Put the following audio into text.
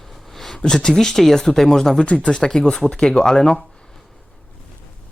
Rzeczywiście jest tutaj, można wyczuć coś takiego słodkiego, ale no.